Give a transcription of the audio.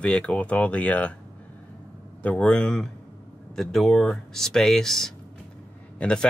Vehicle with all the room, the door space, and the fact.